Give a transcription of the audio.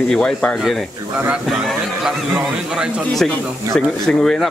Iwake pangan kene. Sing enak.